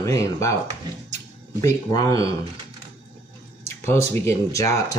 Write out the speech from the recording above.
It ain't about big grown. Supposed to be getting job.